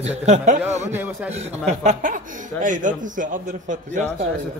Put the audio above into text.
Zei tegen mij, ja, maar nee, maar zij zei tegen mij van... Hey, dat is een andere foto. Ja, zij zei.